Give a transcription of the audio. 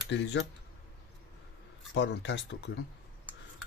Deleceğim. Pardon, ters takıyorum.